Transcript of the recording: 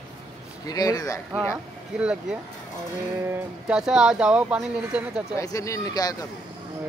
कीड़ा रहता है, हाँ, कीड़ा लग गया। और चाचा आज दवा पानी लेनी चाहिए ना चाचा? पैसे नहीं, क्या करूँ?